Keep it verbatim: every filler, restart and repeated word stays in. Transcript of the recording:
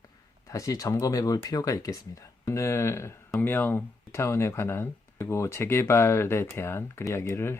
다시 점검해 볼 필요가 있겠습니다. 오늘 광명 뉴타운에 관한 그리고 재개발에 대한 그 이야기를.